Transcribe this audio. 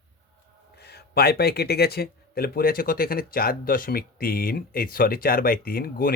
পাই পাই কেটে গেছে, তাহলে পড়ে আছে কত এখানে? 4.3, এই সরি, 4/3 গুণ।